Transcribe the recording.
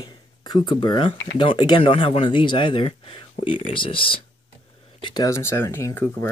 Kookaburra. Don't have one of these either. What year is this? 2017 Kookaburra.